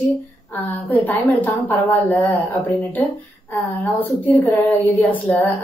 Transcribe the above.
கொஞ்சம் டைம் எடுத்தாலும் பரவாயில்ல அப்படின்னுட்டு நம்ம சுற்றி இருக்கிற ஏரியாஸில்.